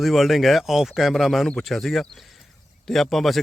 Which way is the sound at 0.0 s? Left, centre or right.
Centre.